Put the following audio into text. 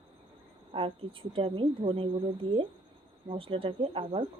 আর কিছুটা আমি ধনে গুঁড়ো দিয়ে মশলাটাকে আবার।